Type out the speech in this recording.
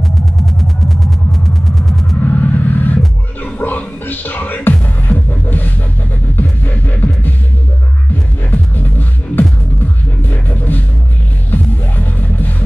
Nowhere to run this time.